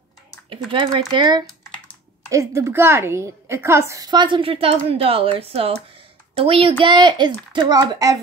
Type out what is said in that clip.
If you drive right there, is the Bugatti. It costs $500,000, so the way you get it is to rob everyone.